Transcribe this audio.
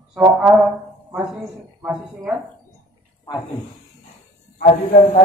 Soal masih ingat? Masih. Ajudan.